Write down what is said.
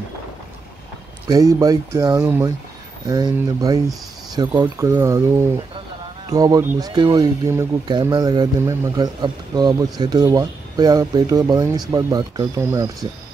पहली बाइक चला रहा हूँ मैं एंड भाई चेकआउट करो यारो, थोड़ा बहुत मुश्किल हो रही थी मेरे को कैमरा लगाते में, मगर अब थोड़ा बहुत सेटल हुआ। पर यार पेट्रोल भरेंगे, इसके बाद बात करता हूँ मैं आपसे।